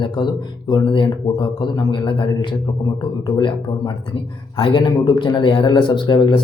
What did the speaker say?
ಹಾಕೋದು, 7ರಿಂದ 8 ಫೋಟೋ ಹಾಕೋದು, ನಮಗೆಲ್ಲ ಗಾಡಿ ಡೀಟೇಲ್ಸ್ ತೊಗೊಂಬಿಟ್ಟು ಯೂಟ್ಯೂಬಲ್ಲಿ ಅಪ್ಲೋಡ್ ಮಾಡ್ತೀನಿ. ಹಾಗೆ ನಮ್ಮ ಯೂಟ್ಯೂಬ್ ಚಾನಲ್ ಯಾರೆಲ್ಲ ಸಬ್ಸ್ಕ್ರೈಬ್ ಆಗಿಲ್ಲ.